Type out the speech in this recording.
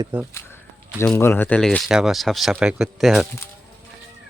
তো জঙ্গল হতে লেগেছে, আবার সাফ সাফাই করতে হবে।